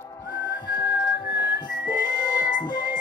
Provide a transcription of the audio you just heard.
(no speech)